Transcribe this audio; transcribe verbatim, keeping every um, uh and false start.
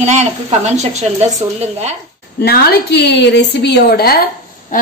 எனக்கு கமெண்ட் செக்ஷன்ல சொல்லுங்க. நாளைக்கு ரெசிபியோட.